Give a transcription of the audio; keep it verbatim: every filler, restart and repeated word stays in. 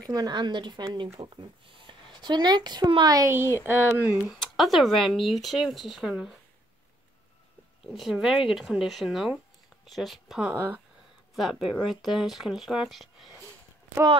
Pokemon and the defending Pokemon. So next for my um, other rare Mewtwo, which is kind of, it's in very good condition though. It's just part of that bit right there is kind of scratched. But